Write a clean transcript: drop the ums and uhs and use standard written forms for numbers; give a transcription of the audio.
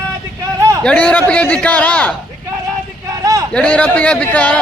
ಯಡಿಯೂರಪ್ಪಗೆ ಧಿಕ್ಕಾರ, ಯಡಿಯೂರಪ್ಪಗೆ ಧಿಕ್ಕಾರ.